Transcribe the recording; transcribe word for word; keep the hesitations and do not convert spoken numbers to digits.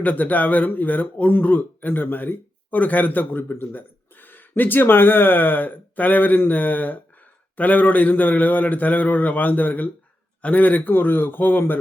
கிட்டத்தட்ட அவரும் இவரும் ஒன்று என்ற மாதிரி ஒரு கருத்தை குறிப்பிட்டிருந்தார். நிச்சயமாக தலைவரின் அஹ், தலைவரோடு இருந்தவர்களோ அல்லது தலைவரோடு வாழ்ந்தவர்கள் அனைவருக்கும் ஒரு கோபம் வரும்.